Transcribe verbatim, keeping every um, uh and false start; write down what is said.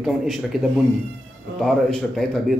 بيكون قشرة كده بني، الطهارة القشرة بتاعتها بيض.